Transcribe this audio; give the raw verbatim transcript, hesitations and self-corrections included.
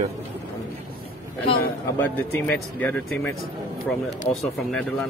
And uh, about the teammates, the other teammates from also from Netherlands.